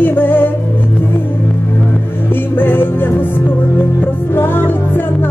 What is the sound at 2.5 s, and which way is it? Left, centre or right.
Music, left.